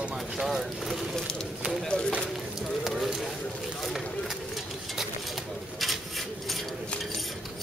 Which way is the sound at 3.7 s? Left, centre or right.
Centre.